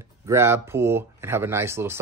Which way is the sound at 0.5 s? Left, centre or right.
Right.